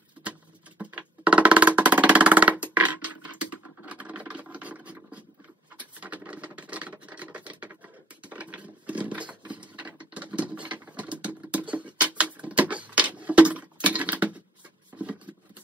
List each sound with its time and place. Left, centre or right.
0.2 s music: centre
3.8 s scratch: centre
5.9 s patter: centre